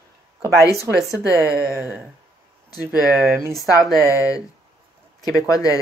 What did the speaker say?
Comme aller sur le site du ministère québécois de